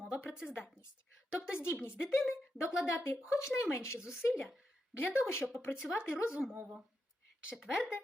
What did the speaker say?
Працездатність, тобто здібність дитини докладати хоч найменші зусилля для того, щоб попрацювати розумово. Четверте.